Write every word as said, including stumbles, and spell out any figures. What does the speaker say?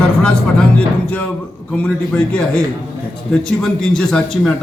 सरफराज पठाण जे तुमच्या कम्युनिटीपैकी आहे, त्याची पण तीनशे सातची मॅटर.